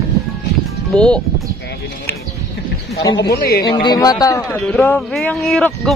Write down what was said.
Buo. Parang kabulo eh. Hindi mata. Grabe, ang hirap.